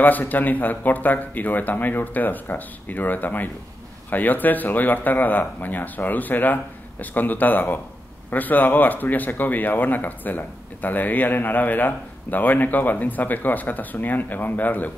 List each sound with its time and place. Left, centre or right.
0.0 s speech: left